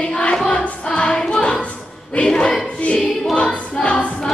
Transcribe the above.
I want, I want. We hope she wants last.